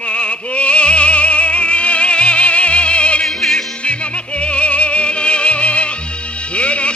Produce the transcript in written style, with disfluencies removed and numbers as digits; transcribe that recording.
Amapola, lindissima amapola, será.